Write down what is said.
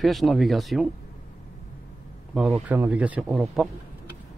فيهاش navigation Maroc، فيها navigation أوروبا.